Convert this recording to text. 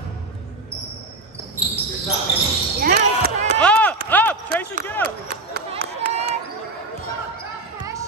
Yes. Up, up, Tracy, get up.